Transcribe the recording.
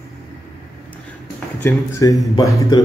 Kitchen से बाहर की तरफ।